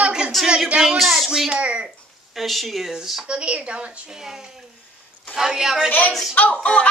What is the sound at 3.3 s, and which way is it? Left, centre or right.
Speech, right.